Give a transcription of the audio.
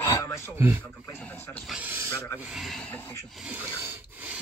Allow my soul to become complacent and satisfied. Rather, I will feed it with meditation and prayer.